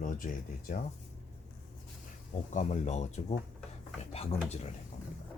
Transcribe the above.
넣어줘야 되죠. 옷감을 넣어주고 박음질을 해봅니다.